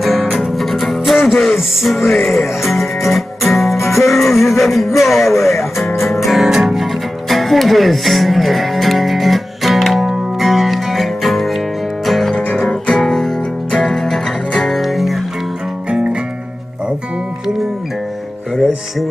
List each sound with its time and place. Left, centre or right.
0.0 s music: centre
12.3 s music: centre
15.9 s music: centre